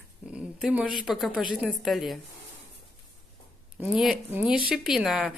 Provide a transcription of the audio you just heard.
Ты можешь пока пожить на столе. Не шипи на.